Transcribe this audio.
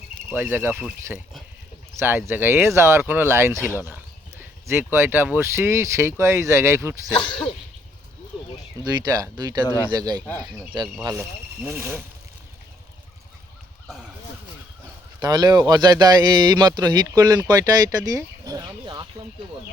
কয় জায়গা ফুটছে? চার জায়গায়। এ যাওয়ার কোনো লাইন ছিল না, যে কয়টা বসি সেই কয় জায়গায় ফুটছে। দুইটা দুইটা দুই জায়গায়। যাক ভালো। তাহলে অজয় দা এই মাত্র হিট করলেন কয়টা এটা দিয়ে?